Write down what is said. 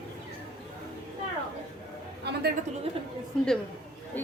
আমাদের একটা তুলে দেবেন? দেবো।